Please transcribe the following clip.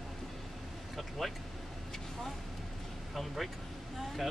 Got the brake? What? On the brake? No. Got.